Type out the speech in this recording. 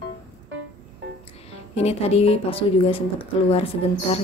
Ini tadi Pak Sul juga sempat keluar sebentar.